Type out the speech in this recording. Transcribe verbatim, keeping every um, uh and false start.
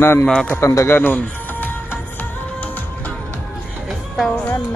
Nan mga Katandaganon. Restaurant.